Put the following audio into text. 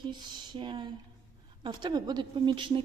Якісь ще. А в тебе будуть помічники.